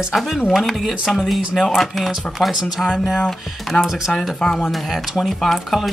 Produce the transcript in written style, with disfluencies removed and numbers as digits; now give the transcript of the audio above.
I've been wanting to get some of these nail art pens for quite some time now, and I was excited to find one that had 25 colors.